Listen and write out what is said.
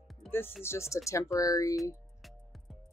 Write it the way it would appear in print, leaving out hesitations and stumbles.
This is just a temporary.